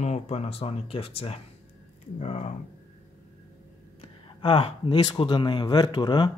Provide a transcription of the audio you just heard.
Panasonic FC. На изхода на инвертора.